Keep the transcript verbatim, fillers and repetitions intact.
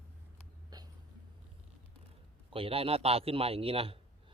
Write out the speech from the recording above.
กว่าจะได้หน้าตาขึ้นมาอย่างนี้นะ